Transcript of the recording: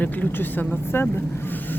Переключуся на себе.